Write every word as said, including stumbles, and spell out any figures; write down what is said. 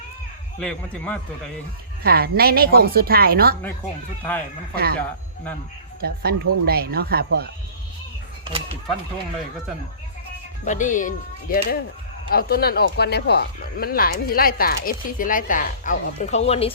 เลขมันสิมาตัวใด ค่ะ ในในโค้งสุดท้ายเนาะ ในโค้งสุดท้ายมันค่อยจะนั่น จะฟันธงได้เนาะค่ะพ่อ ค่อยสิฟันธงเลยก็สั่น บัดนี้เดี๋ยวเด้อเอาตัวนั้นออกก่อนนะพ่อมันมันหลายมันสิไล่ตา เอฟ ซี สิไล่ตาเอาเอาเป็นของงวดนี้